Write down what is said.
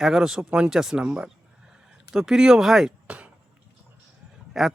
1150 number. তো প্রিয় ভাই, এত।